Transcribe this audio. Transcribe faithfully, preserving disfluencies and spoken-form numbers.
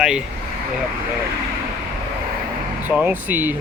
นี่ครับ สองสี่